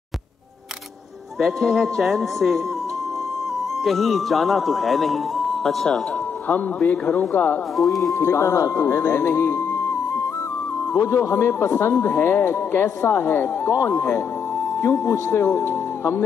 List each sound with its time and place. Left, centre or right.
1.4 s speech: centre
3.8 s speech: centre
6.9 s speech: left
7.7 s speech: centre
8.1 s speech: left
10.9 s speech: left